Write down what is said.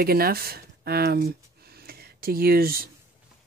Big enough to use.